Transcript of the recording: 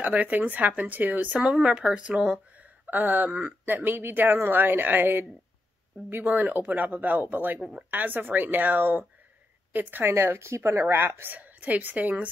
Other things happen too. Some of them are personal, that maybe down the line I'd be willing to open up about, but like as of right now, it's kind of keep under wraps types things.